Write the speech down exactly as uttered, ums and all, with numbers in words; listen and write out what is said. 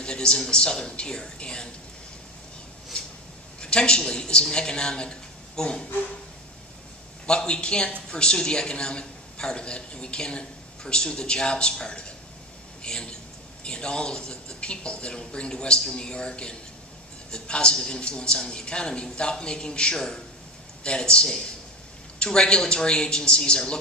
That is in the southern tier and potentially is an economic boom. But we can't pursue the economic part of it, and we cannot pursue the jobs part of it, and, and all of the, the people that it will bring to Western New York and the positive influence on the economy without making sure that it's safe. Two regulatory agencies are looking.